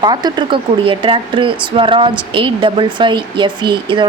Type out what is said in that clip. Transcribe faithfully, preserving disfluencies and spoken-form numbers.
பார்த்துட்டு இருக்கக்கூடிய tractor Swaraj eight double five F E. இதோட.